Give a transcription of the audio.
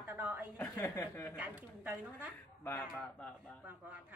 ទៅដល់អីចៅជូនទៅនោះណា បាទបាទបាទបាទ បងគាត់។